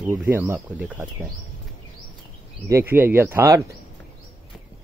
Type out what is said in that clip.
वो भी हम आपको दिखाते हैं। देखिए यथार्थ।